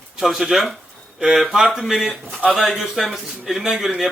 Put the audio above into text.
Çalışacağım. Partim beni aday göstermesi için elimden geleni.